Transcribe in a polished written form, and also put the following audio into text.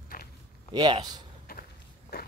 Yes.